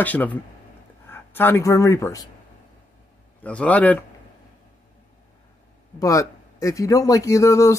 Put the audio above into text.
Of Tiny Grim Reapers. That's what I did. But if you don't like either of those